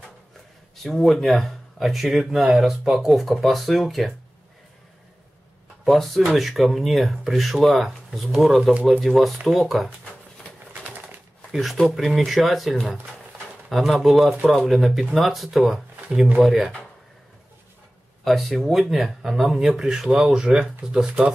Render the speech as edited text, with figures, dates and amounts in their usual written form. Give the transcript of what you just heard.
Сегодня очередная распаковка посылки. Посылочка мне пришла с города Владивостока. И что примечательно, она была отправлена 15 января, а сегодня она мне пришла уже с доставкой.